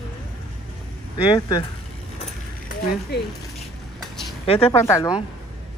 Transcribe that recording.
Este. Sí. Este pantalón.